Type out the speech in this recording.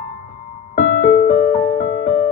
(no speech)